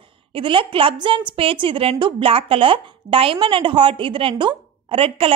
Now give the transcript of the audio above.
இதில் clubs and spades இது ரெண்டும் Black colour, diamond and heart இது ரெண்டும் ரெட் கலர்.